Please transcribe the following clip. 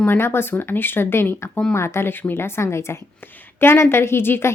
मनापासून आणि श्रद्धेने आपण माता लक्ष्मीला सांगायचं आहे. त्यानंतर ही जी काही